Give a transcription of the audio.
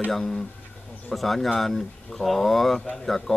ยัง ประสานงานขอจากก